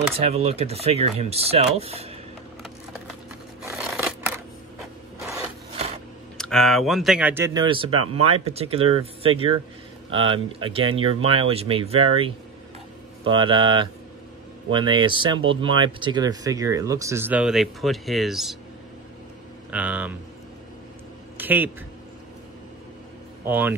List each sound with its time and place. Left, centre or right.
0.2 s speech: centre
3.6 s scissors: centre
6.3 s speech: centre
19.7 s speech: centre
21.4 s a sound: centre
23.4 s speech: centre